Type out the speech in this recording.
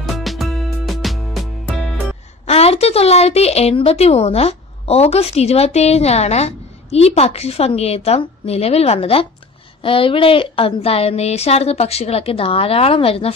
1983 August 27-നാണ് ഈ പക്ഷി സങ്കേതം നിലവിൽ വന്നത്. ഇവിടെ ദേശാടന പക്ഷികളൊക്കെ ധാരാളം വരുന്ന.